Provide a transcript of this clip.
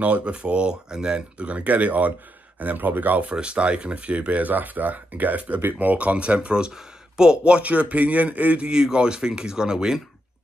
Night before, and then they're going to get it on and then probably go for a steak and a few beers after and get a bit more content for us. But what's your opinion? Who do you guys think is going to win?